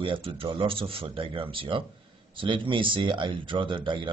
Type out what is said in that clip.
We have to draw lots of diagrams here. So let me say I will draw the diagram.